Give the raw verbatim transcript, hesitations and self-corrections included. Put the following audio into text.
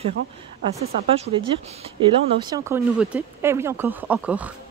Assez sympa, je voulais dire. Et là, on a aussi encore une nouveauté. Eh oui, encore, encore.